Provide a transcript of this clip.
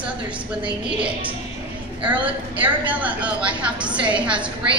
Others when they need it. Arabella O, I have to say, has great